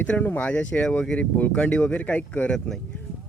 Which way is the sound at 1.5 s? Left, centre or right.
Left.